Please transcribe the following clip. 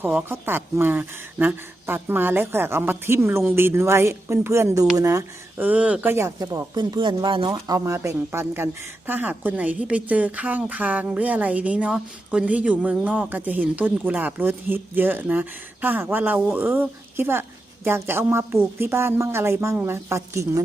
ขอเขาตัดมานะ ตัดมาแล้วก็เอามาทิ่มลงดินไว้เพื่อนๆดูนะ เออ ก็อยากจะบอกเพื่อนๆว่าเนาะเอามาแบ่งปันกัน ถ้าหากคนไหนที่ไปเจอข้างทางหรืออะไรนี้เนาะคนที่อยู่เมืองนอกก็จะเห็นต้นกุหลาบ rosehip เยอะนะ ถ้าหากว่าเราคิดว่าอยากจะเอามาปลูกที่บ้านมั่งอะไรมั่งนะตัดกิ่งมัน